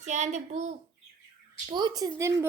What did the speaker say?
Yani bu çizdiğim.